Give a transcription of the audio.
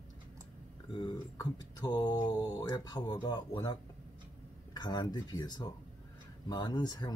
그 컴퓨터의 파워가 워낙 강한 데 비해서 많은 사용.